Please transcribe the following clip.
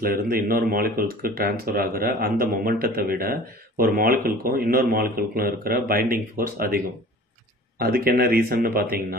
இருந்து இன்னொரு மாலிகூல்ஸ்க்கு ட்ரான்ஸ்ஃபர் ஆகிற அந்த மொமெண்டத்தை விட ஒரு மாலிகுலுக்கும் இன்னொரு மாலிகுலுக்கும் இருக்கிற பைண்டிங் ஃபோர்ஸ் அதிகம். அதுக்கு என்ன ரீசன்னு பார்த்தீங்கன்னா,